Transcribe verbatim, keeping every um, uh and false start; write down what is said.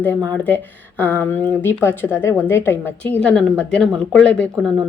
ಮಾಡದೆ ದೀಪ ಹಚ್ಚೋದಾದರೆ ಒಂದೇ ಟೈಮ್ ಹಚ್ಚಿ. ಇಲ್ಲ, ನಾನು ಮಧ್ಯಾಹ್ನ ಮಲ್ಕೊಳ್ಳೇಬೇಕು ನಾನು.